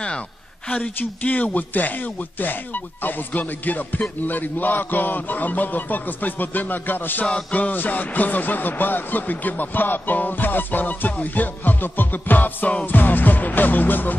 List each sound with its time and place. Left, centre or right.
0.7 s speech: left